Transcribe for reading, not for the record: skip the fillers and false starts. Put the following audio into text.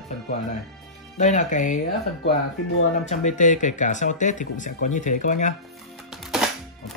Phần quà này. Đây là cái phần quà khi mua 500 BT, kể cả sau Tết thì cũng sẽ có như thế các bác nhá.